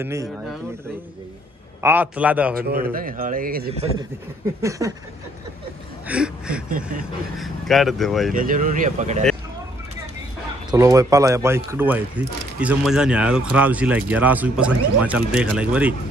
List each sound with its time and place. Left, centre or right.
0.0 s a sound: centre
1.8 s speech: centre
2.5 s speech: right
4.6 s a sound: centre
6.0 s speech: centre
8.3 s speech: right
10.7 s speech: centre